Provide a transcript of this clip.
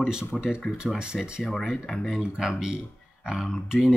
The supported crypto assets here, all right, and then you can be doing.